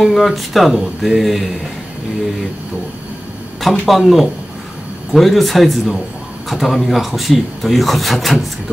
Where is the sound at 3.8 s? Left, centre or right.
Centre.